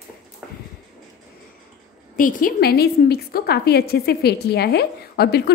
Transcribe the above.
देखिए, मैंने इस मिक्स को काफ़ी अच्छे से फेंट लिया है और बिल्कुल।